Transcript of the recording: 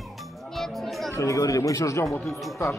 Нет, никак. Что не говорили, мы еще ждем вот инструктажа.